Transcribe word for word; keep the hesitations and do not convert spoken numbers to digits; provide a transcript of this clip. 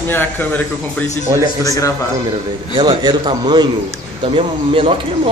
Minha câmera que eu comprei esses dias pra Olha essa gravar. Câmera, velho. Ela é do tamanho da minha, menor que minha mão.